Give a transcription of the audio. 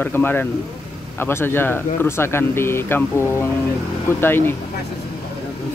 Kemarin apa saja kerusakan di Kampung Kuta ini?